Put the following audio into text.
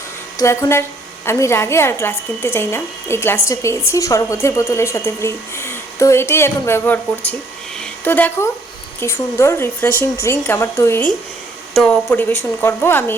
তো এখন আর আমি রাগে আর গ্লাস কিনতে চাই না, এই গ্লাসটা পেয়েছি শরবতের বোতলের সাথে ফ্রি, তো এটাই এখন ব্যবহার করছি। তো দেখো কি সুন্দর রিফ্রেশিং ড্রিঙ্ক আমার তৈরি। তো পরিবেশন করব আমি।